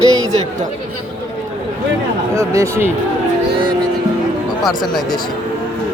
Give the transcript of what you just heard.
এই যে একটা দেশি পার্সেন্ট নাই, দেশি।